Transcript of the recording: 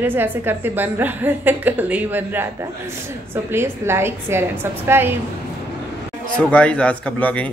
से ऐसे करते बन रहा है, कल नहीं बन रहा था। So please like, share and subscribe. So guys, आज का ब्लॉग यहीं।